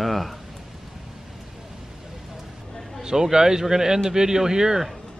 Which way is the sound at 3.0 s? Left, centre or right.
Centre.